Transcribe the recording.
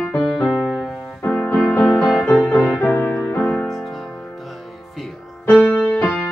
1, 2, 3, 4.